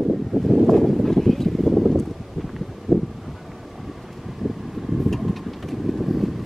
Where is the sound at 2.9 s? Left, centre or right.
Centre.